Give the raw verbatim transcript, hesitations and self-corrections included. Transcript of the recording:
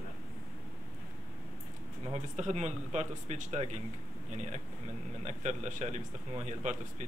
ما هو بيستخدموا ال part of speech tagging، يعني أك من من أكثر الأشياء اللي بيستخدموها هي ال part of speech.